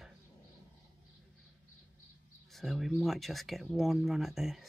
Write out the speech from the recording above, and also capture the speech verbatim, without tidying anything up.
So we might just get one run at this.